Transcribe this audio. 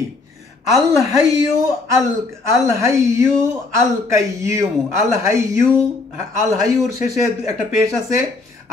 আল হাইয়ু আল হাইয়ু আল কাইয়ুম। আল হাইয়ু, আল হাইয়ুর শেষে একটা পেশ আছে।